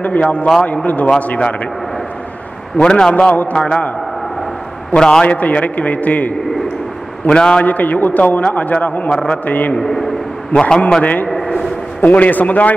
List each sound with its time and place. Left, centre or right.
0.0 s a man's voice: left
2.8 s a man's voice: centre
4.9 s a man's voice: centre
5.3 s a man's voice: left
7.2 s a man's voice: centre
7.6 s a man's voice: left
9.1 s a man's voice: centre
9.5 s a man's voice: left
9.8 s a man's voice: centre
10.5 s a man's voice: centre
12.0 s a man's voice: left